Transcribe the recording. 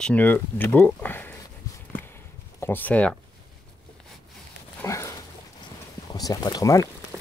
Petit nœud du beau. Qu'on serre pas trop mal.